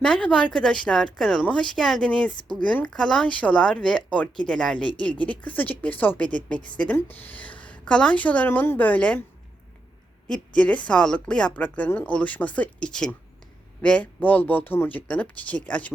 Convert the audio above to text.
Merhaba arkadaşlar, kanalıma hoş geldiniz. Bugün kalanşolar ve orkidelerle ilgili kısacık bir sohbet etmek istedim. Kalanşolarımın böyle dipdiri sağlıklı yapraklarının oluşması için ve bol bol tomurcuklanıp çiçek açması